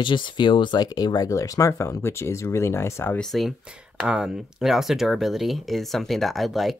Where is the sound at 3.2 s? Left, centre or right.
Centre.